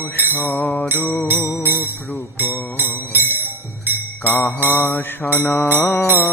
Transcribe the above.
স্বরূপ রূপ কাহা।